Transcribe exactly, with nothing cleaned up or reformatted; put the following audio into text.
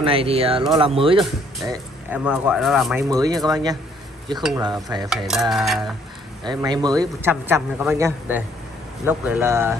Này thì nó là mới rồi. Đấy, em gọi nó là máy mới nha các bác nhé, chứ không là phải phải là đấy, máy mới một trăm trăm nha các bác nhé. Đây, lốc này là.